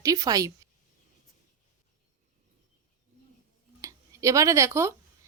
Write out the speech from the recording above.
35। এবারে দেখো।